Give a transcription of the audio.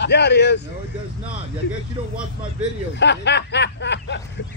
Yeah, it is. No, it does not. I guess you don't watch my videos, bitch.